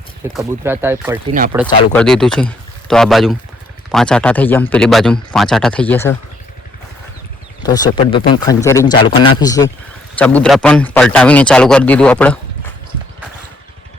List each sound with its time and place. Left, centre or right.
0.3 s speech: centre
1.8 s a man's voice: centre
7.6 s a man's voice: centre